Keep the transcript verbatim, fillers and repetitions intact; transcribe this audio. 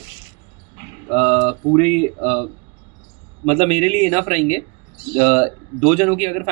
पूरे आ, मतलब मेरे लिए इनफ रहेंगे। आ, दो जनों की अगर।